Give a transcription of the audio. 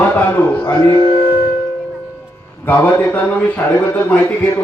आलो आणि गावात येताना मी शाळेबद्दल माहिती घेत.